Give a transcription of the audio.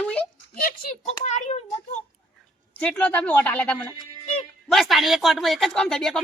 એક સિક્કો માર્યો એમાં તો. જેટલો તમે વોટ આલે તા મને, બસ તાને એક વોટમાં એક જ કોમ થાય, બે કોમ.